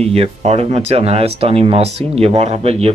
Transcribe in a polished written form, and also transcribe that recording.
եւ Արևմտյան Հայաստանի մասին եւ առավել։